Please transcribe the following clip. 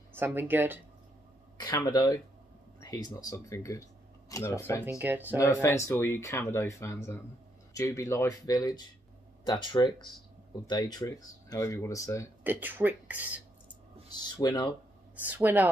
Something good. Kamado. He's not something good. No offense. Something good. Sorry, no offense to all you Kamado fans out there. Jubilife Village. Dartrix. Or Dartrix, however you want to say it. The Tricks. Swinub. Swinub.